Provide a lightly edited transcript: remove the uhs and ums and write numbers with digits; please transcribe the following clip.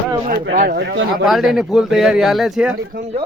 આ પાર્ટીની ફૂલ તૈયારી હાલે છે.